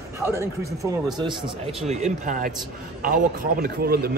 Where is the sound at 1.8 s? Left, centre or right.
Right.